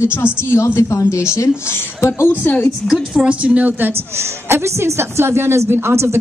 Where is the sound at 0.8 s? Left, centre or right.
Left.